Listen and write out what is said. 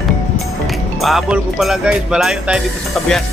Pahabol ko pala guys, malayo tayo dito sa Kabihas.